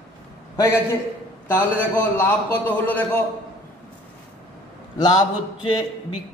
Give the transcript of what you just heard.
হয়ে গেছে। তাহলে দেখো লাভ কত হলো, দেখো লাভ হচ্ছে।